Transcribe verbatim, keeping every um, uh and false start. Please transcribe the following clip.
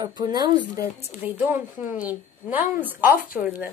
Are pronouns that they don't need nouns after them.